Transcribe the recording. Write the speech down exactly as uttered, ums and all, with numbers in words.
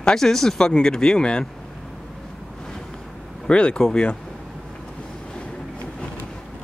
Actually, this is a fucking good view, man. Really cool view.